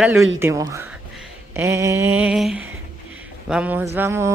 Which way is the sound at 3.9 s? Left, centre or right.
Centre.